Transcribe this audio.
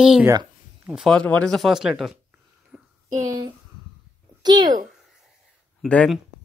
Yeah. First, what is the first letter? Q. Then?